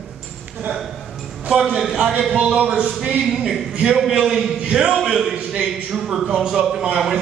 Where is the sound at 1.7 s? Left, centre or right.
Centre.